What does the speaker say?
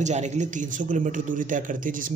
जाने के लिए 300 किलोमीटर दूरी तय करती है, जिसमें।